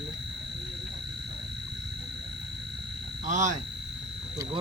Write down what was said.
আয়। তোর।